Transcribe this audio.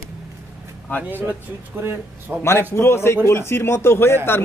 আমি এগুলো চুজ করে সব গাছ তো মানে পুরো সেই বড় করি না। কলসির মতো হয়ে তার।